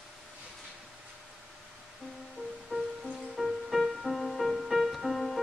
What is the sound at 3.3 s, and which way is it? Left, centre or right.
Music, centre.